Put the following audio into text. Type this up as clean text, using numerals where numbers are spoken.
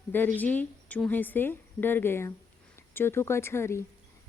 દરજી ચૂહે સે ડર ગયા. ચોથું કચહરી.